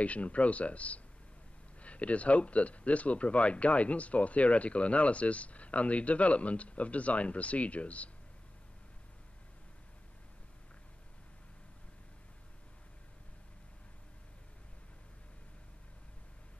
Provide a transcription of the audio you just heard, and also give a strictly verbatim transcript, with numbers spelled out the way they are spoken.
Process. It is hoped that this will provide guidance for theoretical analysis and the development of design procedures.